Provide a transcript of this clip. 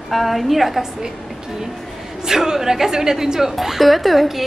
Ini rak kasut. Okay. So rak kasut dah tunjuk. Tu lah tu. Okay.